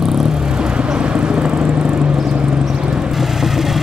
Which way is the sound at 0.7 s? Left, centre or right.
Right.